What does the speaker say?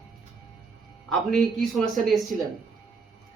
আপনি কি সমস্যা নিয়ে এসেছিলেন?